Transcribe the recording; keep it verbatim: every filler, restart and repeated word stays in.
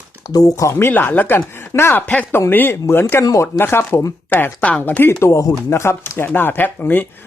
ดูของมิลานแล้วกัน หน้าแพ็คตรงนี้เหมือนกันหมดนะครับผมแตกต่างกันที่ตัวหุ่นนะครับเนี่ยหน้าแพ็คตรงนี้